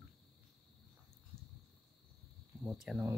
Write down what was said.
Mutya ng